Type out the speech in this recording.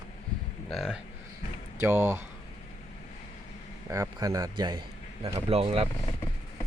นะ จอ นะครับขนาดใหญ่นะครับรองรับ